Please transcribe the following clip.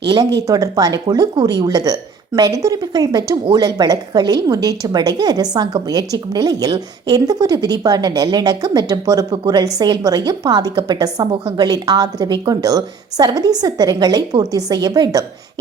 இலங்கை தொடர்பான குழு கூறியுள்ளது. மனிதுரிமைகள் மற்றும் ஊழல் வழக்குகளில் முன்னேற்றமடைய அரசாங்கம் முயற்சிக்கும் நிலையில் எந்தவொரு விரிவான நல்லிணக்கம் மற்றும் பொறுப்பு குரல் செயல்முறையும் பாதிக்கப்பட்ட சமூகங்களின் ஆதரவை கொண்டு சர்வதேச தரங்களை பூர்த்தி செய்ய வேண்டும்.